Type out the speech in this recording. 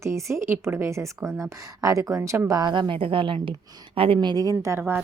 తీసి ఇప్పుడు వేసేసుకుందాం. అది కొంచెం బాగా మెదగాలండి. అది మెదిగిన తర్వాత.